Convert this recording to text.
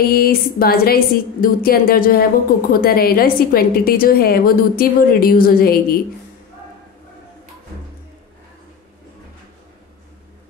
ये बाजरा इसी दूध के अंदर जो है वो कुक होता रहेगा, इसकी क्वांटिटी जो है वो दूध की वो रिड्यूस हो जाएगी।